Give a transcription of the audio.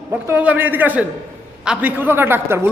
বক্তব্য আপনি এদিকে আসেন। আপনি কোথাকার ডাক্তার?